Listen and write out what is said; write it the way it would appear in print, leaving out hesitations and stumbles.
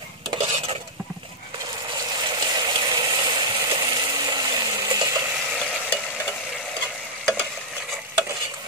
(no speech)